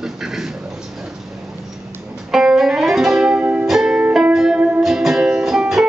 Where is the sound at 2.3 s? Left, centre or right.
Centre.